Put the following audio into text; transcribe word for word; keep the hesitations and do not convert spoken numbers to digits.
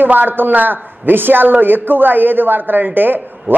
వాడుతున్న విషయాల్లో ఎక్కువగా ఏది వాడతారంటే.